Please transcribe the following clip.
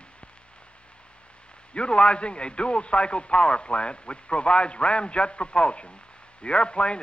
Utilizing a dual-cycle power plant which provides ramjet propulsion, the airplane